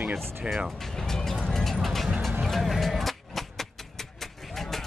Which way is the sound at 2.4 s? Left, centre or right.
Centre.